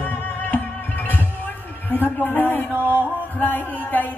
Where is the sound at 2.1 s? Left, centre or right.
Left.